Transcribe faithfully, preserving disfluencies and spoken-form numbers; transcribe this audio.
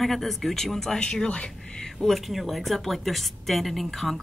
I got those Gucci ones last year, like lifting your legs up like they're standing in concrete.